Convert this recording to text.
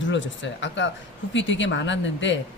눌러줬어요. 아까 부피 되게 많았는데.